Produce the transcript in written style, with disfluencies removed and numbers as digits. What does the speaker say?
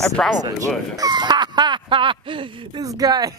I probably would. This guy.